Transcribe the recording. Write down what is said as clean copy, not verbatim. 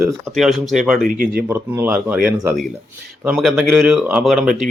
അത്യാവശ്യം സേഫായിട്ട് ഇരിക്കുകയും ചെയ്യും. പുറത്തുനിന്നുള്ള ആർക്കും അറിയാനും സാധിക്കില്ല. അപ്പോൾ നമുക്ക് എന്തെങ്കിലും ഒരു അപകടം പറ്റി.